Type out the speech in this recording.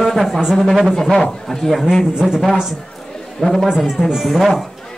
Fazendo o melhor do forró, aqui em Arlindo, Dizer de Baixo. Logo mais nós temos Biró.